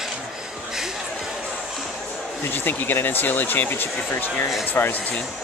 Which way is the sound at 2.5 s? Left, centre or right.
Left.